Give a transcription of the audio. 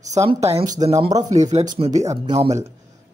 Sometimes the number of leaflets may be abnormal.